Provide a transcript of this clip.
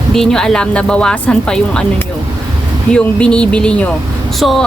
Di nyo alam na bawasan pa yung ano nyo, yung binibili nyo. So,